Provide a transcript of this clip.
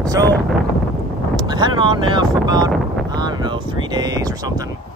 So I've had it on now for about, I don't know, 3 days or something.